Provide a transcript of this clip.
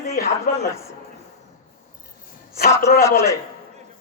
হাসবার লাগছে। ছাত্ররা বলে,